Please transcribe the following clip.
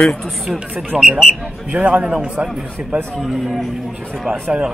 Surtout cette journée-là. J'avais ramené dans mon sac, mais je sais pas ce qui. Je sais pas, ça.